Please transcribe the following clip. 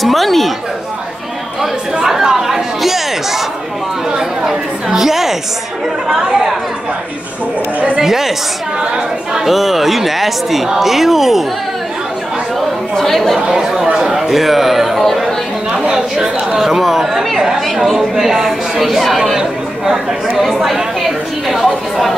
Money. Yes. Yes. Yes. You nasty. Ew. Yeah. Come on. Come here. It's like you can't even focus on.